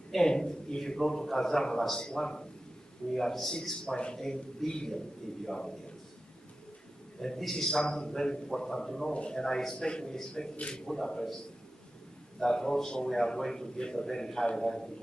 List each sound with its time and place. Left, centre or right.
0.1 s a man's voice: centre
7.2 s a man's voice: centre
9.1 s a man's voice: left
9.4 s a man's voice: centre
12.4 s a man's voice: centre